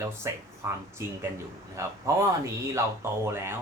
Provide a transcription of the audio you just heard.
เราเสพความจริงกันอยู่นะครับ เพราะว่าวันนี้เราโตแล้ว